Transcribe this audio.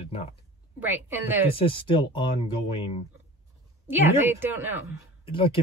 Not. Right. And this is still ongoing. Yeah, they don't know. Look,